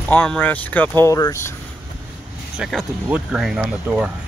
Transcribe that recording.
Armrest, cup holders. Check out the wood grain on the door.